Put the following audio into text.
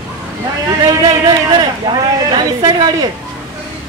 इधर इधर इधर इधर है मैम, इस साइड गाड़ी है।